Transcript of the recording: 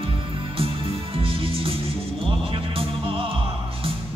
She takes a walk in the park.